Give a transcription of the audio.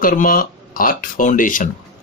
Vishwakarma art foundation.